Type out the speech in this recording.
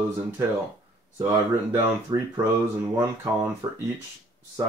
Entail. So I've written down 3 pros and 1 con for each side.